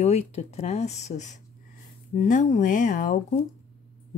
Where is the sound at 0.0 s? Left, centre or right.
Left.